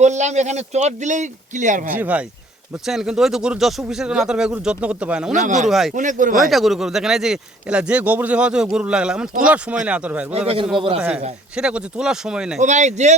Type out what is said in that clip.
বললাম এখানে চট দিলেই ক্লিয়ার ভাই। জি ভাই, বুঝছেন, কিন্তু ওই তো গরুর দর্শক বিশেষ করে আতর ভাই গরুর যত্ন করতে পারে না, অনেক গরু ভাই, অনেক গরু ভাই। ওইটা গরু গরু দেখেন, এই যে এলা যে গোবর যে হওয়া গরু লাগলা, মানে তোলার সময় নেই আতর ভাই, বুঝতে পারছেন? গোবর আছে ভাই। সেটা করছে, তোলার সময় নাই। ও ভাই, যে।